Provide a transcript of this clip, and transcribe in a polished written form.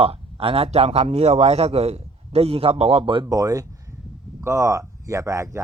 อันนั้นจำคำนี้เอาไว้ถ้าเกิดได้ยินเขาบอกว่าบ่อยๆ ก็อย่าแปลกใจ